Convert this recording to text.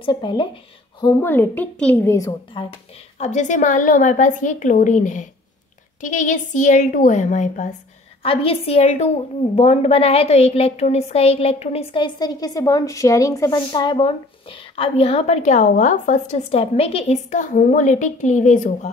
सबसे पहले homolytic cleavage होता है। अब जैसे मान लो हमारे पास ये क्लोरीन है, ठीक है, ये Cl2 है हमारे पास। अब ये Cl2 bond बना है तो एक इलेक्ट्रॉन इसका, एक इलेक्ट्रॉन इसका, इस तरीके से बॉन्ड शेयरिंग से बनता है बॉन्ड। अब यहाँ पर क्या होगा फर्स्ट स्टेप में कि इसका होमोलिटिक क्लीवेज होगा।